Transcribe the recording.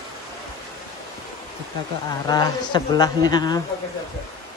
Kita ke arah sebelahnya.